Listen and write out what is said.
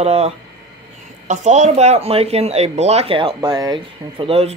But I thought about making a blackout bag, and for those